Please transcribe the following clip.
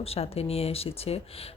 সাথে নিয়ে এসেছে।